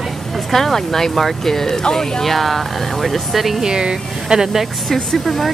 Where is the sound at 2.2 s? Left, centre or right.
Centre.